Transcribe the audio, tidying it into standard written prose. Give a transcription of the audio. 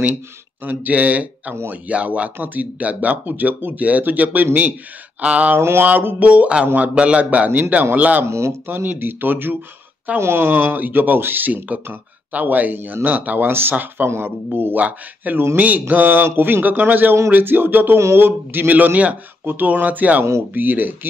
Tán jẹ́ àwọn ìyá wa tán ti dàgbà kùjẹ́kùjẹ́, tó jẹ́ pé míì àrùn arúgbó, àrùn àgbàlagbà ní dà wọ́n láàmú, tán nídìí ìtọ́jú, táwọn ìjọba ò sì ṣe nǹkan kan, táwa èèyàn náà táwa ń sá fáwọn arúgbó wa. Ẹlòmíì gan-an kò fi nǹkan kan ránṣẹ́, ó ń retí ọjọ́ tóun ó di mílíọ̀nìà kó tó rántí àwọn òbí rẹ̀ kí.